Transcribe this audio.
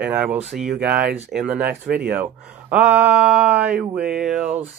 And I will see you guys in the next video. I will.